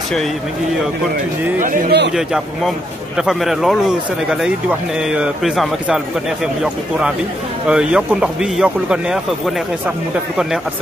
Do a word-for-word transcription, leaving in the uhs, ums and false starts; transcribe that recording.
Yi mi ngi continuer. Ki ñu mujjee jàpp moom dafa mere loolu Sénégalais yi, di wax ne président Macky Sall bu ko neexee mu yokk courant bi, yokk ndox bi, yokk lu ko neex, bu ko neexee sax mu def lu ko neex.